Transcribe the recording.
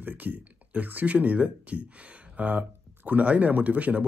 The key. Execution is the key. Kuna aina ya motivation ambayo